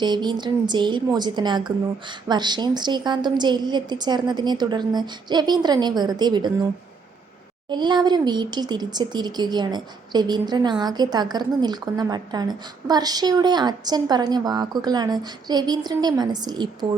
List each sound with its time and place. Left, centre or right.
0.0 s a woman's voice: centre
7.7 s speech: centre